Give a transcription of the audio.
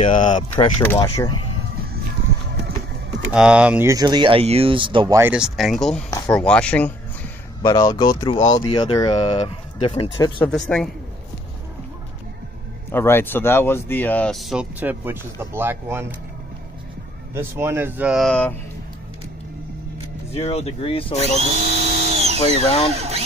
Pressure washer. Usually I use the widest angle for washing, but I'll go through all the other different tips of this thing. All right, so that was the soap tip, which is the black one. This one is 0 degrees, so it'll just spray around.